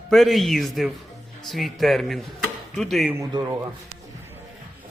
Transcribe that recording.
Переїздив свій термін. Туди йому дорога.